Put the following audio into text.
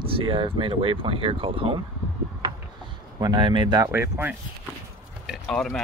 See, I've made a waypoint here called home. When I made that waypoint, it automatically